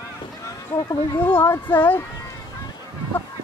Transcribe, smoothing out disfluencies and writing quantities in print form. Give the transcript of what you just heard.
Mogen we heel hard zijn?